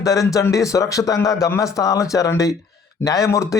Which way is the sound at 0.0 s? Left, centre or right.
Centre.